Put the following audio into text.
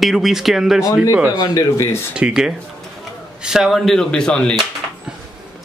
Rupees के अंदर slippers. 70 rupees. ठीक है, 70 रुपीज ओनली।